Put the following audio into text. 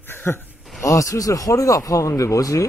아, 슬슬 허리가 아파오는데 뭐지?